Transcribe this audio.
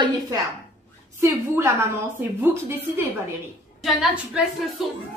Soyez ferme. C'est vous la maman, c'est vous qui décidez, Valérie. Gianna, tu baisses le son.